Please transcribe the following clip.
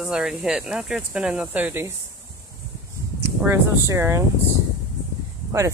Already hit, and after it's been in the 30s. Rose of Sharon's, quite a